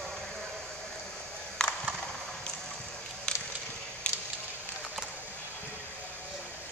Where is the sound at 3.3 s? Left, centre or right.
Centre.